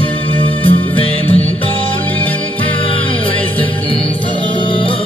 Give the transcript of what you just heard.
Về mừng đón những tháng ngày rực rỡ.